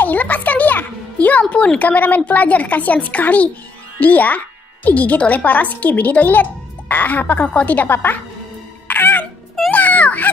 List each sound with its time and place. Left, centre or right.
0.0 s music: left
1.8 s a woman's voice: left
8.8 s music: left
9.7 s baby cry: left